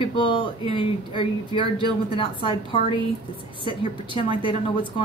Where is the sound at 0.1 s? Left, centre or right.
Left.